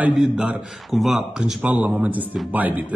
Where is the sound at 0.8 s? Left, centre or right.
Centre.